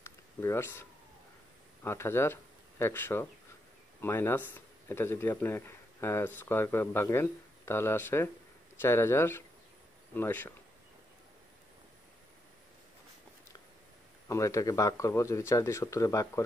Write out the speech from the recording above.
Viewers, 8100 minus, এটা যদি আপনি স্কোয়ার করে ভাঙেন তাহলে আসে 4900। আমরা এটাকে ভাগ করব, যদি 4 দিয়ে 70-এ ভাগ করেন।